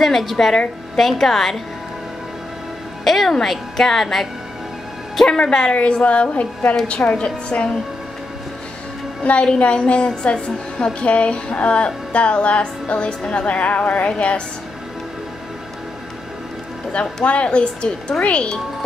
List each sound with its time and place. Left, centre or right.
0.0 s speech: centre
3.0 s a woman's voice: centre; by 7.8 s left
9.2 s a woman's voice: left
14.0 s a woman's voice: left
16.9 s a woman's voice: left